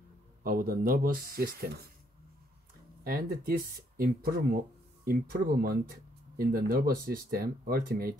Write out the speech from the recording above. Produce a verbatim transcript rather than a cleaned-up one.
of the nervous system. And this improve, improvement in the nervous system ultimately.